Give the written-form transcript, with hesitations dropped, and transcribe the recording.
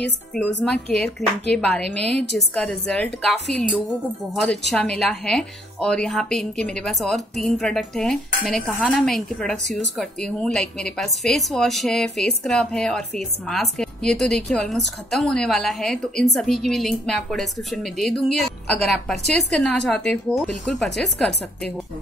इस chloasma care cream के बारे में, जिसका रिजल्ट काफी लोगों को बहुत अच्छा मिला है। और यहाँ पे इनके मेरे पास और 3 प्रोडक्ट हैं। मैंने कहा ना मैं इनके प्रोडक्ट्स यूज करती हूँ, लाइक मेरे पास फेस वॉश है, फेस स्क्रब है और फेस मास्क है। ये तो देखिए ऑलमोस्ट खत्म होने वाला है, तो इन सभी की भी लिंक मैं आपको डिस्क्रिप्शन में दे दूंगी। अगर आप परचेज करना चाहते हो बिल्कुल परचेज कर सकते हो।